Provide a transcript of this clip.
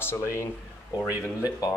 Vaseline or even lip balm.